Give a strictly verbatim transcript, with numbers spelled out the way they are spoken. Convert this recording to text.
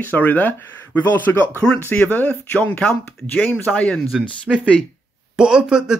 Sorry there. We've also got Currency of Earth, John Camp, James Irons and Smithy. But up at the